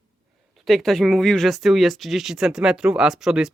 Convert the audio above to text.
Tutaj ktoś mi mówił, że z tyłu jest 30 cm, a z przodu jest